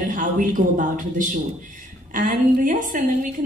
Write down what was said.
How we'll go about with the shoot. And yes, and then we can.